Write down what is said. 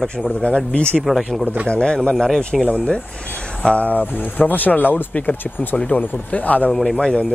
Production கொடுத்துருக்காங்க, DC production கொடுத்துருக்காங்க. இந்த மாதிரி நிறைய விஷயங்களை வந்து professional loud speaker சிப்புன்னு சொல்லிட்டு ஒன்று கொடுத்து அதன் மூலிமா இதை வந்து.